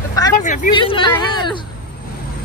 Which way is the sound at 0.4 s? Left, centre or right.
Left.